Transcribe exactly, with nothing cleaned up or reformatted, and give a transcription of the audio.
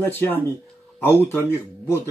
Ночами, а утром их бодро.